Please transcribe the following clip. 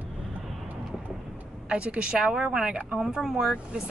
I took a shower when I got home from work this